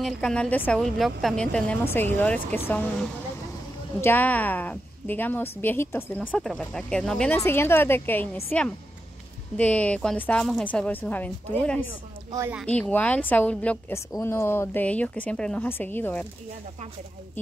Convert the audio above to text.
En el canal de Saúl Vlog también tenemos seguidores que son ya, digamos, viejitos de nosotros, ¿verdad? Que nos vienen siguiendo desde que iniciamos, de cuando estábamos en Saúl sus aventuras. Hola. Igual Saúl Vlog es uno de ellos que siempre nos ha seguido, ¿verdad?